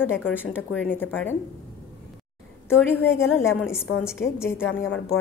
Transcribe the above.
ডেকোরেশনটা করে নিতে পারেন। তৈরি হয়ে গেল lemon sponge cake. যেহেতু আমি আমার